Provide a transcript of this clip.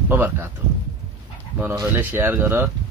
wa barakatuhu. Mone hoilé share goró.